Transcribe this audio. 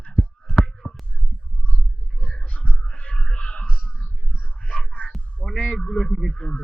অনেকগুলো ticket counter.